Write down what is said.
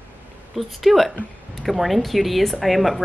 Let's do it. Good morning, cuties. I am